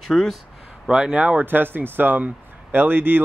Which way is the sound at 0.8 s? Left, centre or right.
Centre.